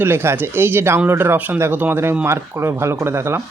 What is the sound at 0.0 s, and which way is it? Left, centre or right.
Speech, right.